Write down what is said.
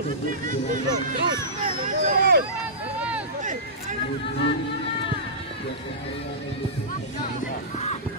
Terus.